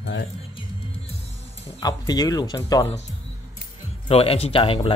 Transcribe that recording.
Đấy. Ốc phía dưới luôn sáng tròn luôn. Rồi em xin chào, hẹn gặp lại.